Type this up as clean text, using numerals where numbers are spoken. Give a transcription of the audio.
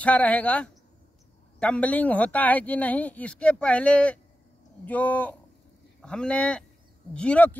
अच्छा रहेगा, टम्बलिंग होता है कि नहीं। इसके पहले जो हमने जीरो।